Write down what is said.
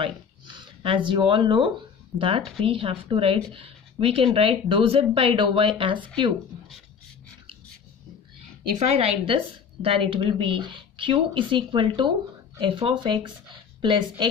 Y. As you all know that we have to write, we can write dou z by dou y as q. If I write this, then it will be q is equal to f of x plus.